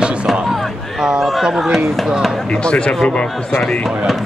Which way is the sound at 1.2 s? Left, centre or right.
Centre.